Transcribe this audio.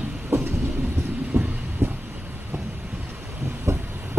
(no speech)